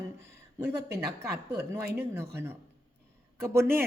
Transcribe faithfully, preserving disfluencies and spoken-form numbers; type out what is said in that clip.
มื้อนี้มันเป็นอากาศเปิดหน่อยนึงเนาะค่ะเนาะ ก็บ่แน่